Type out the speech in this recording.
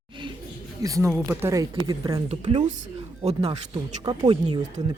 І знову батарейки від бренду Плюс. Одна штучка, по одній ось вони.